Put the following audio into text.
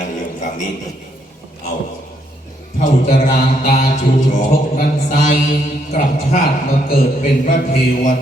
โยมฟังนี้ เอา เท่าจราตาชูชกนั้นไซ กลับชาติมาเกิดเป็นพระเทว